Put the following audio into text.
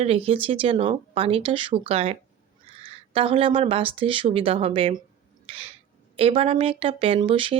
রেখেছি যেন পানিটা শুকায়, তাহলে আমার বাছতে সুবিধা হবে। এবার আমি একটা প্যান বসিয়ে।